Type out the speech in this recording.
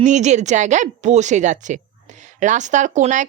নিজের জায়গায় বসে যাচ্ছে। রাস্তার কোনায়।